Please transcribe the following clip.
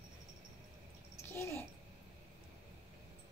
Get it.